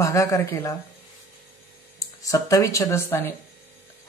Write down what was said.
भागाकार केला 27 छेदस्थानी.